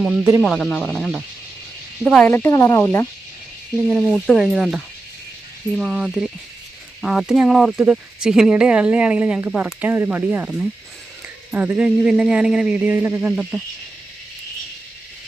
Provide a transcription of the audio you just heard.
മുന്തിരി മുളകെന്നാണ് പറയുന്നത് കണ്ടോ. ഇത് വയലറ്റ് കളറാവില്ല, ഇതിങ്ങനെ മൂത്ത് കഴിഞ്ഞതുണ്ടോ ഈ മാതിരി. ആദ്യം ഞങ്ങൾ ഓർത്തത് ചീനിയുടെ ഇലയാണെങ്കിലും ഞങ്ങൾക്ക് പറിക്കാൻ ഒരു മടിയായിരുന്നേ. അത് കഴിഞ്ഞ് പിന്നെ ഞാനിങ്ങനെ വീഡിയോയിലൊക്കെ കണ്ടപ്പോൾ.